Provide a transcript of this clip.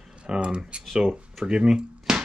So forgive me.